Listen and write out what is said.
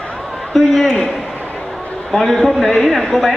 Tuy nhiên, mọi người không để ý rằng cô bé.